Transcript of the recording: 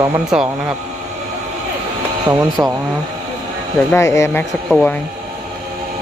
2,200นะครับ2,200นะ อยากได้ Air Max สักตัวหนึง